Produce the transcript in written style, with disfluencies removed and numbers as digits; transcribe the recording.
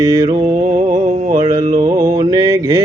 ઘેરો વડલો ને.